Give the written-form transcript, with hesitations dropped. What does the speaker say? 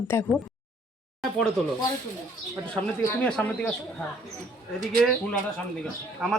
দেখো। পরে তোলো, একটু সামনের দিকে, তুমি আর সামনের দিকে আসো। হ্যাঁ, এদিকে। ফুলটা সামনের দিকে। আমার।